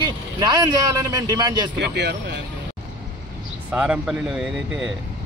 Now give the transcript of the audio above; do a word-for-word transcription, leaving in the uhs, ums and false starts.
న్యాయం చేయాలని మేము డిమాండ్ చేస్తున్నాం. సారంపల్లిలో ఏదైతే